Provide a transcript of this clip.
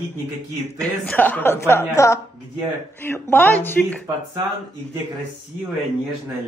Никакие тесты, чтобы понять, где мальчик, бандит, пацан и где красивая, нежная.